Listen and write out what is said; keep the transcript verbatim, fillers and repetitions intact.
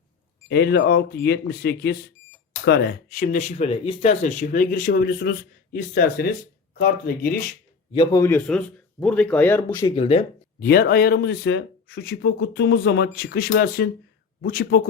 elli altı yetmiş sekiz kare. Şimdi şifrele. İsterseniz şifrele giriş yapabiliyorsunuz. İsterseniz kartla giriş yapabiliyorsunuz. Buradaki ayar bu şekilde. Diğer ayarımız ise şu çipi okuttuğumuz zaman çıkış versin. Bu çipi.